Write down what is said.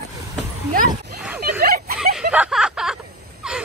No. It's right there.